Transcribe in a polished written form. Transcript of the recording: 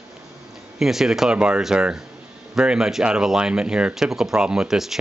You can see the color bars are very much out of alignment here. Typical problem with this